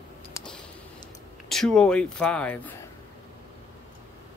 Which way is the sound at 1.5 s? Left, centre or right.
Centre.